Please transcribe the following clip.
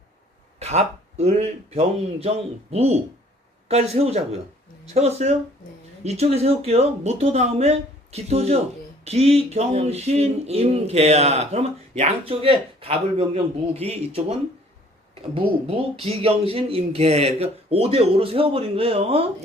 갑, 을, 병, 정, 무까지 세우자고요. 세웠어요? 네. 이쪽에 세울게요. 무토 다음에 기토죠? 기, 경, 신, 임, 계야. 그러면 양쪽에 갑을, 병정, 무기, 이쪽은 무, 기, 경, 신, 임, 계. 그러니까 5대 5로 세워버린 거예요.